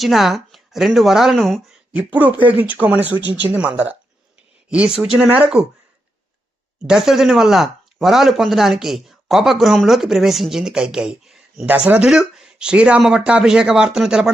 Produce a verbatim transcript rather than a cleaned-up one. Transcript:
ఇచ్చిన రెండు వరాలను ఇప్పుడు ఉపయోగించుకోమని సూచించింది మందర. ఈ సూచన మేరకు దశరథుని వల్ల వరాలు పొందడానికి కోపగృహంలోకి ప్రవేశించింది కైకేయి. దశరథుడు శ్రీరామ పట్టాభిషేక వార్తను తెలపడం.